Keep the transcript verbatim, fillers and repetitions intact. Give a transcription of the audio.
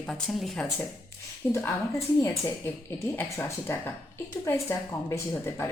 পাচ্ছেন লেখা আছে, কিন্তু আমার কাছে নিয়েছে এটি একশো আশি টাকা। একটু প্রাইসটা কম বেশি হতে পারে।